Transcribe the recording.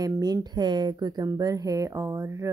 Mint है, cucumber है और।